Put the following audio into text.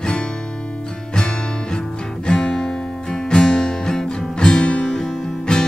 (no speech)